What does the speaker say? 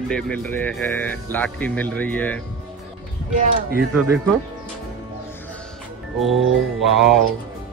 डंडे मिल रहे हैं, लाठी मिल रही है। ये तो देखो, ओ वाओ।